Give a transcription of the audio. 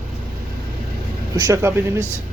Duşakabinimiz.